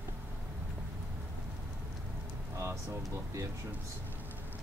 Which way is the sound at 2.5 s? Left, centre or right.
Right.